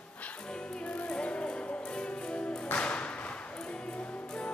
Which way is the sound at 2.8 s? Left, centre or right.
Left.